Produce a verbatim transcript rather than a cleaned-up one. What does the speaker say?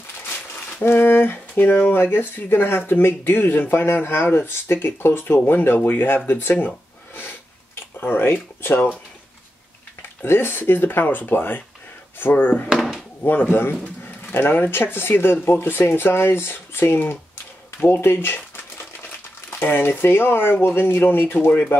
Uh, you know, I guess you're gonna have to make dues and find out how to stick it close to a window where you have good signal. Alright, so this is the power supply for one of them, and I'm gonna check to see if they're both the same size, same voltage, and if they are, well then you don't need to worry about